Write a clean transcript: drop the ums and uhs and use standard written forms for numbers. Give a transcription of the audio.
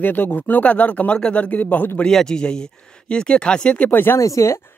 तो घुटनों का दर्द, कमर के दर्द के लिए बहुत बढ़िया चीज़ है ये। इसके खासियत की पहचान ऐसी है।